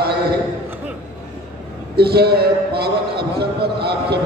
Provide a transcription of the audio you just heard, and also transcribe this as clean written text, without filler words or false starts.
आए हैं। इस पावन अवसर पर आप सब।